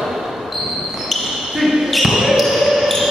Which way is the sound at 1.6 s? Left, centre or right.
Centre.